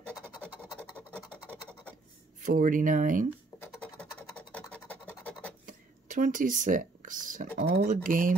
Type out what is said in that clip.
49, 26, and all the game.